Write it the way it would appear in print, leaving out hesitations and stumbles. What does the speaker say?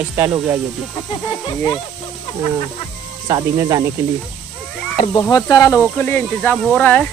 Style हो गया ये भी, ये शादी में जाने के लिए। और बहुत सारा लोगों के लिए इंतजाम हो रहा है।